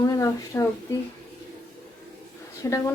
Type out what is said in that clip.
9:45 অবধি। সেটা কোনো।